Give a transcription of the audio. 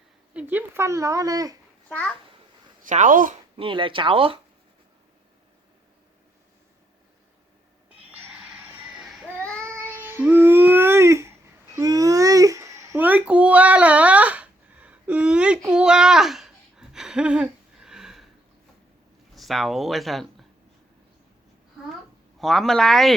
ยิ้มฟันหลอเลย เสา เสา นี่แหละเสา เฮ้ย เฮ้ย เฮ้ย กลัวเหรอ เฮ้ย กลัว เสา ว่าซั่น หอม หอมอะไร